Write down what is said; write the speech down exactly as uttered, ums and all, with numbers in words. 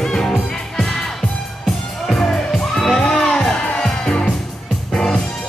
Yeah.